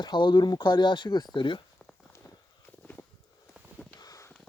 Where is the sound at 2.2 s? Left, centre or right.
Left.